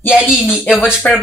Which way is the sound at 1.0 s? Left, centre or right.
Left.